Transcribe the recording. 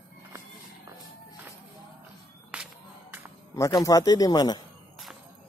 Makam Fatih di mana?